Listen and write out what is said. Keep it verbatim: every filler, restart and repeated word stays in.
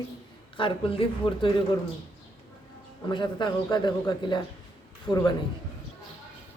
খারকুল দিয়ে ফুর তৈরি করবো। আমার সাথে থাকুকা, দেখুকা কিলা ফুর বানাই।